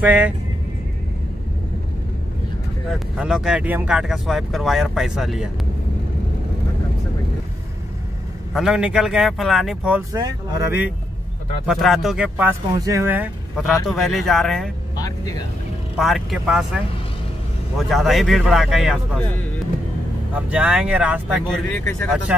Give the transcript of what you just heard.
पे हम लोग का ATM card का स्वाइप करवाया और पैसा लिया। हम लोग निकल गए हैं फलानी फॉल से और अभी पतरातू के पास पहुंचे हुए हैं। पतरातू वैली जा रहे हैं, पार्क के पास है। बहुत ज्यादा ही भीड़ भड़ाका है आसपास। अब जाएंगे रास्ता अच्छा।